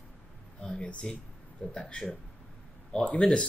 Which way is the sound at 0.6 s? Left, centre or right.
Centre.